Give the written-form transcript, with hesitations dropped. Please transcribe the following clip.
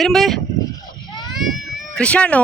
திரும்ப கிருஷானு.